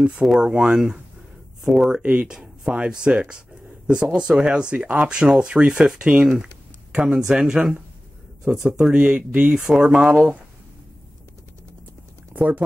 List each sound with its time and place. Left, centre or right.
0.4 s speech: centre
2.0 s speech: centre
6.3 s speech: centre
12.4 s speech: right